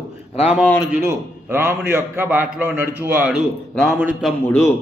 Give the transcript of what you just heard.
రామానుజులు రాముని యొక్క బాటలో నడుచువాడు, రాముని తమ్ముడు.